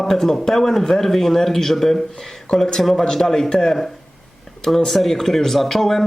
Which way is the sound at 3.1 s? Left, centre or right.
Centre.